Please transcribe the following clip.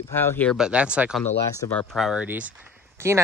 Pile here, but that's like on the last of our priorities. Kenai.